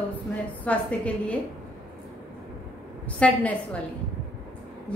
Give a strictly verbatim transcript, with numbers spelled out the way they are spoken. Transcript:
उसमें स्वास्थ्य के लिए सैडनेस वाली।